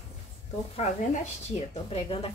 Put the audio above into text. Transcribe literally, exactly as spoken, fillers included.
Tô fazendo as tiras, tô pregando a